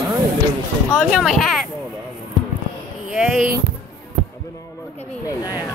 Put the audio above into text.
Oh, I found my hat. Yay. Look at me.